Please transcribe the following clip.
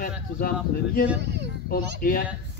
Zusammen trainieren und er.